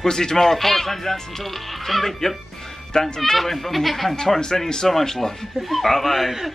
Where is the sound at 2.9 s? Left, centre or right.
Left.